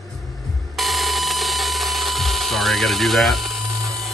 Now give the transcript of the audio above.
Sorry, I got to do that.